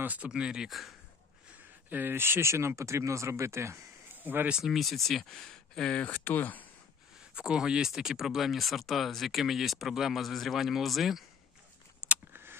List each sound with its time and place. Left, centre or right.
0.0 s speech: right
0.3 s speech: centre
0.7 s speech: centre
1.9 s speech: right
4.2 s speech: right
4.5 s speech: centre
4.7 s speech: centre
6.0 s speech: left
7.3 s speech: centre
12.3 s a sound: right